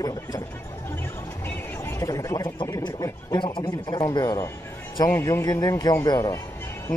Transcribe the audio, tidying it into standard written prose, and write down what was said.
경배하라. 정윤기님 경배하라.